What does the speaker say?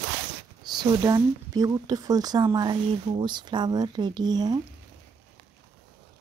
So done, beautiful सा हमारा ये rose flower ready है।